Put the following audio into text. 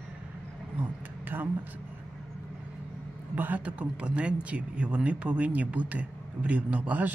От, там багато компонентів, і вони повинні бути врівноважені.